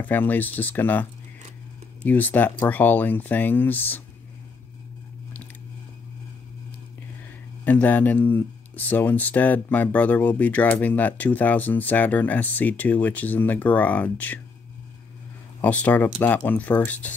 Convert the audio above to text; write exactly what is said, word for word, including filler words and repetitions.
Family's just gonna use that for hauling things. And then in so instead, my brother will be driving that two thousand Saturn S C two, which is in the garage. I'll start up that one first.